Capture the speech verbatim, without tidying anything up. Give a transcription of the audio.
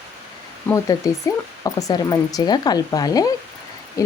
మూత తీసి ఒకసారి మంచిగా కలపాలి.